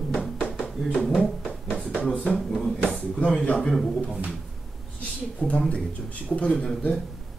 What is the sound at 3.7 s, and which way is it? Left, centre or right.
Speech, centre.